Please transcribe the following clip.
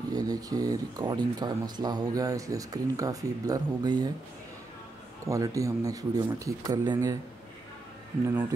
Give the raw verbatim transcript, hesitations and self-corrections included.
ये देखिए रिकॉर्डिंग का मसला हो गया, इसलिए स्क्रीन काफ़ी ब्लर हो गई है। क्वालिटी हम नेक्स्ट वीडियो में ठीक कर लेंगे। हमने नोटिस।